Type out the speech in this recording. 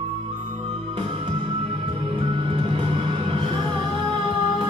(no speech)